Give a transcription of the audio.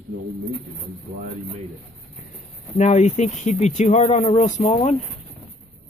An old mink, and I'm glad he made it. Now, you think he'd be too hard on a real small one?